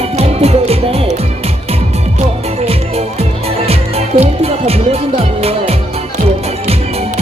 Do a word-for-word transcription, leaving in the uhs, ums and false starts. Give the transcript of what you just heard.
Time to go to bed. 어, 어, 어. 조인트가 다 무너진다고요. 어.